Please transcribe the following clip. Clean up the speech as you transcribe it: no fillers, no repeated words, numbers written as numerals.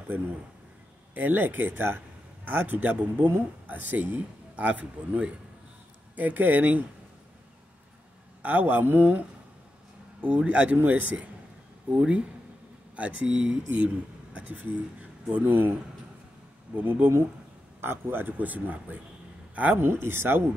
Apẹnu o. Ẹlẹ́ẹ̀kẹta, a tún já bòmúbómú àṣẹ yìí, a fi bọ̀nú ẹ̀. Ẹ̀kẹrin, a wà mú orí àti mú ẹsẹ̀, orí àti ìrù àti fi bọnú bòmúbómú, a kó àti kó sínú àpẹ. A mú ìsáwùrú.